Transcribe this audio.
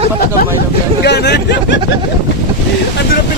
Matagamay na. Gana. Ando na.